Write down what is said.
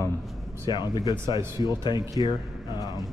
So yeah, with a good sized fuel tank here.